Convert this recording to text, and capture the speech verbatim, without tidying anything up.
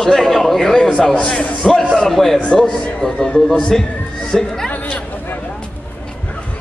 Norteño, y regresamos. Suéltalo pues. Dos, dos, dos, dos, dos, sí, sí.